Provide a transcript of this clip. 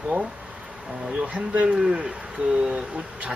요 핸들 그.